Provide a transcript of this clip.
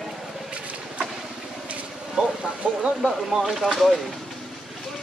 Bộ nó đợi mò lên cao rồi.